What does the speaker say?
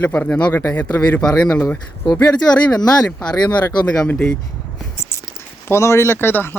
പറഞ്ഞു നോക്കട്ടെ എത്ര പേര് പറയുന്നുള്ളത്. കോപ്പി അടിച്ച് പറയും, എന്നാലും അറിയുന്നവരൊക്കെ ഒന്ന് കമൻറ്റ് ചെയ്യും. പോകുന്ന വഴിയിലൊക്കെ ഇതാ.